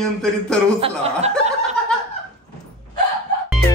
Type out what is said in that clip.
तरी तर उचला.